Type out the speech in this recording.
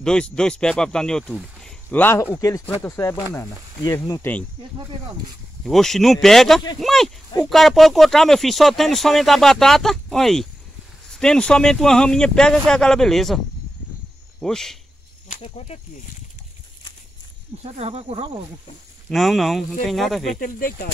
Dois pés para botar no YouTube. Lá o que eles plantam só é banana. E eles não tem. Esse não vai pegar não. Oxe, não pega. Mas o cara pode cortar, meu filho, só tendo somente a batata. Olha aí. Tendo somente uma raminha, pega que é aquela beleza. Oxe. Você corta aqui. Você vai cortar logo. Não, não, não tem nada a ver. Ele deitado.